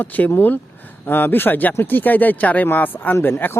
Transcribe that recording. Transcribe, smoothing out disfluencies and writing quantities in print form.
হচ্ছে মূল বিষয় যে আপনি কি কায়দায় চারে মাছ আনবেন। এখন।